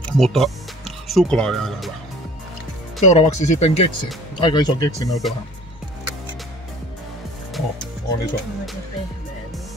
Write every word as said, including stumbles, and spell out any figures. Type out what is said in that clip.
Mutta suklaa oli aika hyvä. Seuraavaksi sitten keksi. Aika iso keksi, näytä vähän. Oh, on iso. Pehmeä.